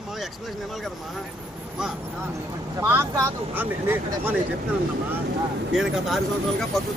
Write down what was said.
Explanation వినాలి కదమ్మా. మాకు కాదు. అమ్మా, నేను చెప్తానమ్మా, నేను గత 6 సంవత్సరాలుగా ప్రకృతి.